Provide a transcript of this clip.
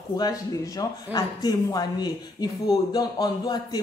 Encourage les gens à témoigner. Il faut donc on doit témoigner.